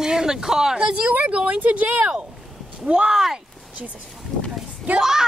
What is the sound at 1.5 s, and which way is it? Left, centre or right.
Speech, right.